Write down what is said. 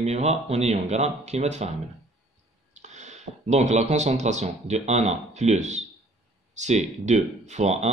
En ionogramme كيما تفاهمنا. Donc la concentration de Na plus, c'est 2 fois 1.